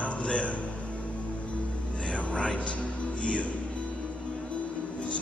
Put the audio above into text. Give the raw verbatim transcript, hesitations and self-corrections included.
Out there. They're right here. It's